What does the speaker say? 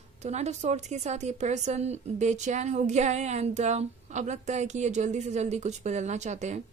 तो night of swords के साथ ये पर्सन बेचैन हो गया है एंड अब लगता है कि ये जल्दी से जल्दी कुछ बदलना चाहते हैं।